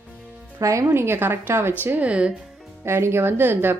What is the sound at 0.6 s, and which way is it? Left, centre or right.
Speech, right.